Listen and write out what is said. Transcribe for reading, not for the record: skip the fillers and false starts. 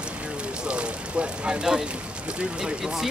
So, but I love the dude was like. It seemed.